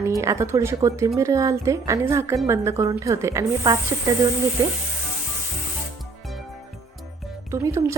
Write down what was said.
आणि आता थोडीशी कोथिंबीर घालते आणि झाकण बंद करून ठेवते आणि मी 5 शिट्ट्या देऊन घेते. तुम्ही तुमच्या